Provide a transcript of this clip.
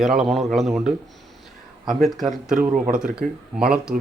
ஏராளமானோர் கலந்து கொண்டு அம்பேத்கர் திருவுருவப் படத்திற்கு மலர் தூவி.